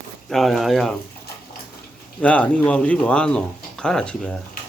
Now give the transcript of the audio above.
야야야. 야, 니 와 우리 집에 왔노? 가라 집에.